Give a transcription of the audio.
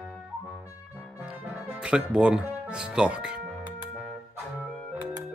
Clip 1, stock.